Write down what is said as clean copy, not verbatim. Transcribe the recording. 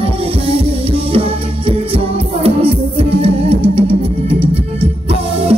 ที่ชม